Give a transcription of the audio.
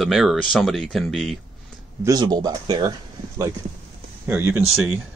The mirrors, somebody can be visible back there. Like here, you can see.